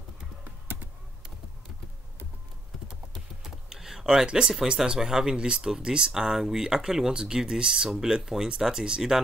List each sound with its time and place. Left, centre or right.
3.4 s speech: centre